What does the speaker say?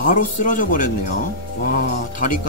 바로 쓰러져 버렸네요. 와, 다리가.